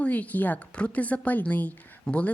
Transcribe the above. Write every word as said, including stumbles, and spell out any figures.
Як протизапальний, болевий.